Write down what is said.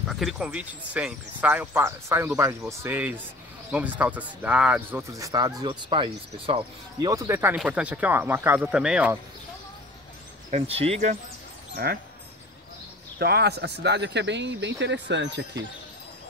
Aquele convite de sempre, saiam do bairro de vocês, vão visitar outras cidades, outros estados e outros países, pessoal. E outro detalhe importante aqui, ó, uma casa também, ó, antiga, né? Então a cidade aqui é bem, bem interessante aqui.